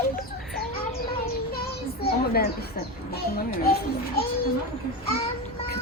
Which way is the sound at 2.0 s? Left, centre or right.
Left.